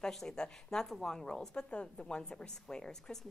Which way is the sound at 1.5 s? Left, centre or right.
Left.